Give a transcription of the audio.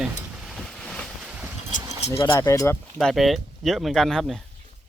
นี่ก็ได้ไปด้วยครับได้ไปเยอะเหมือนกันนะครับเนี่ย